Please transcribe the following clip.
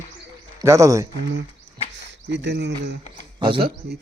जातात होय. मग इथं निघलं. अजून?